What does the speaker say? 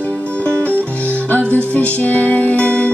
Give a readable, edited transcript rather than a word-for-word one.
Of the fish and